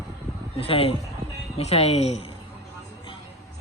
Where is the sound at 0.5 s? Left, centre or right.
Centre.